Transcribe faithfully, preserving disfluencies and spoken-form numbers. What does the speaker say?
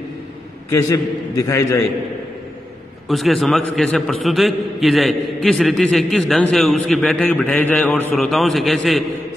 कैसे दिखाई जाए, उसके समक्ष कैसे प्रस्तुत की जाए, किस रीति से किस ढंग से उसकी बैठक बिठाई जाए और श्रोताओं से कैसे।